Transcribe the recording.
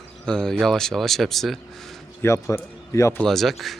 Yavaş yavaş hepsi yapılacak.